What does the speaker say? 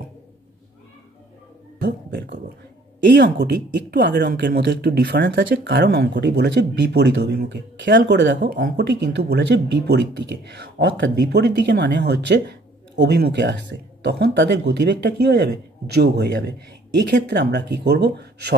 বের করব। এই অঙ্কটি একটু আগের অঙ্কের মধ্যে একটু ডিফারেন্স আছে, কারণ অঙ্কটি বলেছে বিপরীত অভিমুখে। খেয়াল করে দেখো, অঙ্কটি কিন্তু বলেছে বিপরীত দিকে, অর্থাৎ বিপরীত দিকে মানে হচ্ছে অভিমুখে আসছে, তখন তাদের গতিবেগটা কী হয়ে যাবে? যোগ হয়ে যাবে। এক্ষেত্রে আমরা কি করব?